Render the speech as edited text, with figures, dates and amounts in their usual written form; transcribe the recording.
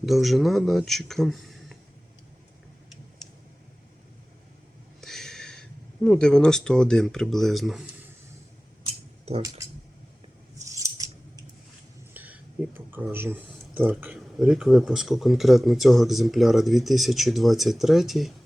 Довжина датчика. Ну, 91 приблизно. Так. І покажу. Так, рік випуску конкретно цього екземпляра 2023.